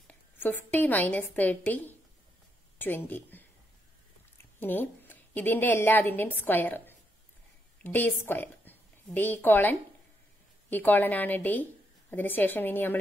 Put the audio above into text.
50 minus 30, 20. ഇനി ഇതിന്റെ എല്ലാതിന്റെയും square, D square, D colon, ഈ കോളനാണ് ഡി. അതിനുശേഷം ഇനി നമ്മൾ